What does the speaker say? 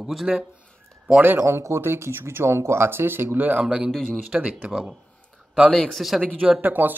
বুঝলে? পরের অঙ্কতে কিছু কিছু অঙ্ক আছে, সেগুলো আমরা কিন্তু এই জিনিসটা দেখতে পাবো। তাহলে এক্সের সাথে কিছু একটা।